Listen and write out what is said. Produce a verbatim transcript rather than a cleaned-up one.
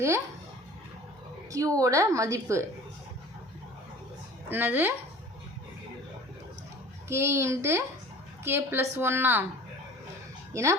கியூவோட மதிப்பு என்னது? K into K plus ஒன்னா. ஏன்னா.